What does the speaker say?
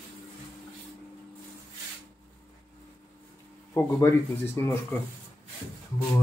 По габаритам здесь немножко было.